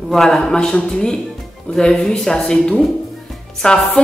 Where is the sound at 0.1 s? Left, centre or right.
Centre.